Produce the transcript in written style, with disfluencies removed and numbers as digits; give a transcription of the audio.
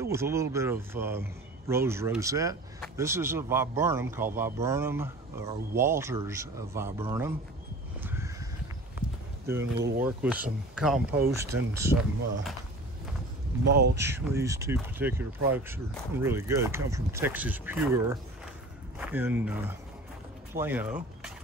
With a little bit of rose rosette. This is a viburnum called Viburnum, or Walter's Viburnum. Doing a little work with some compost and some mulch. These two particular products are really good. Come from Texas Pure in Plano.